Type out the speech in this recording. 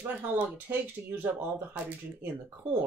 About how long it takes to use up all the hydrogen in the core.